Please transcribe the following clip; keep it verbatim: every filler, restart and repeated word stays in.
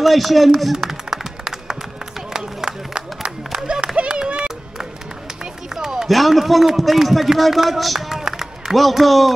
Congratulations. Down the funnel, please. Thank you very much. Well done.